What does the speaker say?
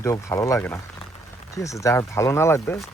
Video ভালো লাগে না, ঠিক আছে? যার ভালো না লাগবে।